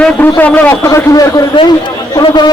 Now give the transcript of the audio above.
দ্রুত আমরা রাস্তাটা ক্লিয়ার করে দেই। কোনো।